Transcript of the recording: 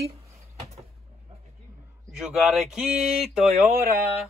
Jogar aqui, Toyota.